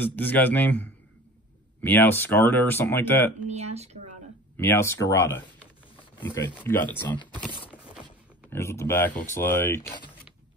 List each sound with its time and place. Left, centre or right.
0.0 s speech: centre
3.4 s speech: right
4.6 s speech: centre
6.2 s speech: left
6.6 s speech: centre